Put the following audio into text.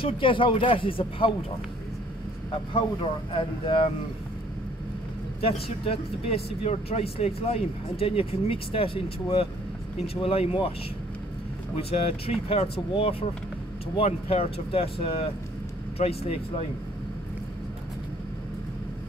Should get out of that is a powder, and that's the base of your dry slaked lime, and then you can mix that into a lime wash with 3 parts of water to 1 part of that dry slaked lime.